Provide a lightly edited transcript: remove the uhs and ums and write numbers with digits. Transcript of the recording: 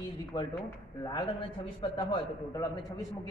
Is equal to લાલ રંગના 26 પત્તા હોય તો ટોટલ આપણે 26 મૂકી.